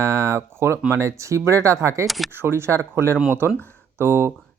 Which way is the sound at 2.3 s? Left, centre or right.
Right.